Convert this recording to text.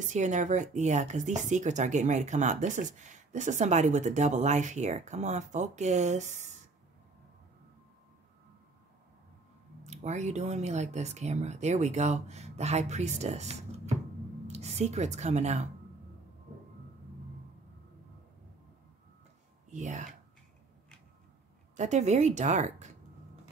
Here and there, yeah, because these secrets are getting ready to come out. This is somebody with a double life here. Come on, focus. Why are you doing me like this, camera? There we go. The High Priestess. Secrets coming out. Yeah. That they're very dark.